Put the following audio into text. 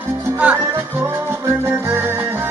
Ah. Pero compréndeme.